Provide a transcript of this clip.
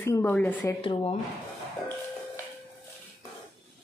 Mixing பவுலில் சேர்த்துருவோம்.